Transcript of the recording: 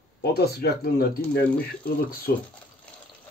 Oda sıcaklığında dinlenmiş ılık su.